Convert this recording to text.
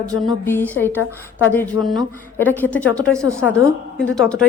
জন্য বিষ এইটা তাদের জন্য। এটা খেতে যতটাই সুস্বাদু কিন্তু ততটাই।